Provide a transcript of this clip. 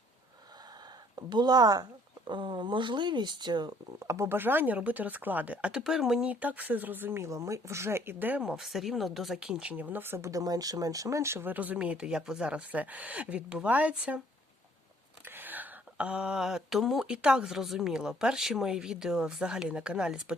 Була можливість або бажання робити розклади. А тепер мені і так все зрозуміло. Ми вже йдемо все рівно до закінчення. Воно все буде менше, менше, менше. Ви розумієте, як зараз все відбувається. Тому і так зрозуміло. Перші мої відео взагалі на каналі.